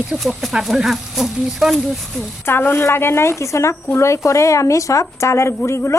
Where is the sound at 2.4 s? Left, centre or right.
Left.